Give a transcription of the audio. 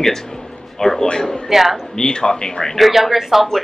It's cool. Or oil. Yeah. Me talking right now. Your younger self would